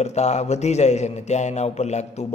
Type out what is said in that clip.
કરતાં વધી જાય છે અને ત્યાં એના ઉપર લાગતું.